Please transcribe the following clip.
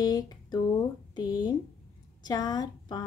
1 2 3 4 5।